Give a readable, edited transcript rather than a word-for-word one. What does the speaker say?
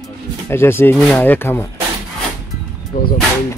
Ɛkyɛ sɛ ɛnyina ayɛ kama.